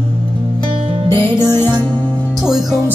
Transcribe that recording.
Để đời anh thôi không.